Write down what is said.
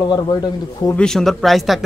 Over বডিটা কিন্তু খুবই সুন্দর, প্রাইস থাকতে।